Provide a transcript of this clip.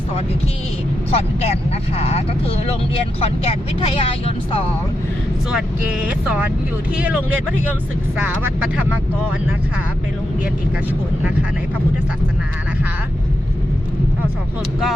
สอนอยู่ที่ขอนแก่นนะคะ ก็คือโรงเรียนขอนแก่นวิทยายน2ส่วนเก๋สอนอยู่ที่โรงเรียนมัธยมศึกษาวัดปฐมกรนะคะ เป็นโรงเรียนเอกชนนะคะ ในพระพุทธศาสนานะคะ เราสองคนก็